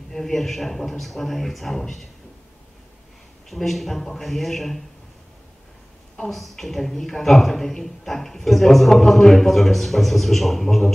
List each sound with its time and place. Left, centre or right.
0.1 s a man's voice: centre
3.4 s a man's voice: centre
6.3 s a man's voice: centre